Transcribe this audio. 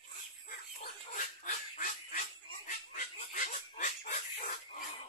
(no speech)